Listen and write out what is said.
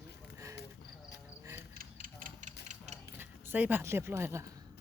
ใส่บาตรเรียบร้อยละ